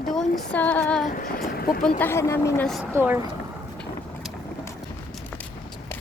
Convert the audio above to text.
Doon sa pupuntahan namin na store.